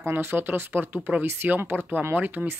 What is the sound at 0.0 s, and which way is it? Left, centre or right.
Speech, right.